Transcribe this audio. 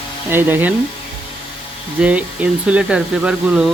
এই দেখেন যে ইনসুলেটর পেপারগুলো